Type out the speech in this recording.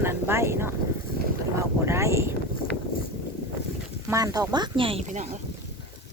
อันใบ้เนาะ เพิ่นเว้าบ่ได้ ม่านทอกบักใหญ่พี่น้องเอ้ย